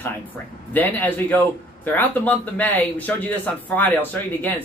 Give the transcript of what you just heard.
Time frame. Then as we go throughout the month of May, we showed you this on Friday. I'll show you it again.